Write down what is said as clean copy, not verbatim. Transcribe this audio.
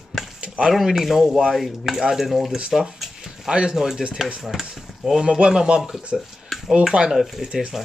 I don't really know why we add in all this stuff. I just know it just tastes nice. Well, when my mom cooks it, I will find out if it tastes nice.